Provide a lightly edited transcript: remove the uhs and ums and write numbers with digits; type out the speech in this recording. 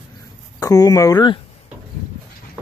Cool motor.